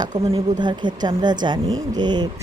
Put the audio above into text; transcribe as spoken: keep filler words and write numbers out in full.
শাক্যমুনি বুধার ক্ষেত্রে আমরা জানি যে।